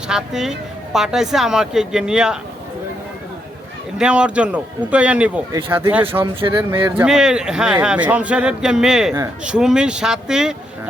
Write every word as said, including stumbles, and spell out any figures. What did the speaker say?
সাথী পাঠাইছে আমাকে গিয়ে নিয়ে নেওয়ার জন্য, উঠাইয়া নিব। এই সাথীকে শমশেরের মেয়ের জামাই। মেয়ে, হ্যাঁ হ্যাঁ, মেয়ে। শমশেরের মেয়ে হ্যাঁ। সুমি সাথী।